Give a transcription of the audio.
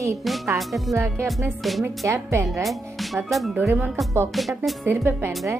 इतने ताकत लगा के अपने सिर में कैप पहन रहा है, मतलब डोरेमोन का पॉकेट अपने सिर पे पहन रहा है।